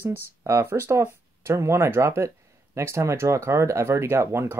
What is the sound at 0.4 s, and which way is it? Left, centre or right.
Speech, right.